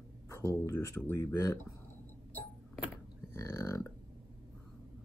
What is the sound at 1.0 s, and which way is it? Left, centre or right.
Speech, left.